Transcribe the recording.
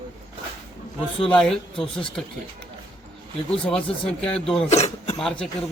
वसूल आहे 64%. एकूण सभासद संख्या आहे 2000. मार्च अखेर.